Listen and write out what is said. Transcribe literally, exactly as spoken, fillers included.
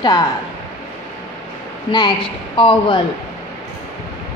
Star. Next, oval.